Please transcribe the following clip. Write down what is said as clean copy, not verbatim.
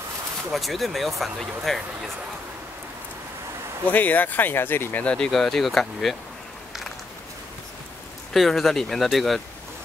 我绝对没有反对犹太人的意思啊。我可以给大家看一下这里面的这个感觉，这就是在里面的这个。